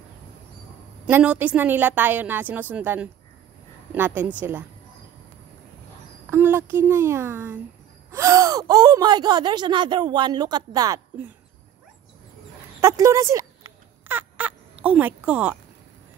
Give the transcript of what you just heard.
Na-notice na nila tayo na sinusundan natin sila. Ang laki na yan. Oh my God, there's another one. Look at that. Tatlo na sila. Ah, ah. Oh my God.